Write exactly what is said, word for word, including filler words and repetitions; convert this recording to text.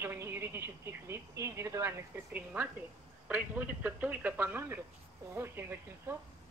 Юридических лиц и индивидуальных предпринимателей производится только по номеру восемь восемьсот.